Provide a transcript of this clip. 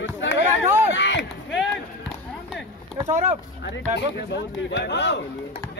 सौरभ। अरे ठीक है, बहुत लीड है।